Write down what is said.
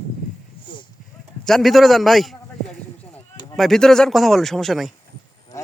যান ভিতরে যান ভাই, ভাই ভিতরে যান, কথা বলেন, সমস্যা নাই।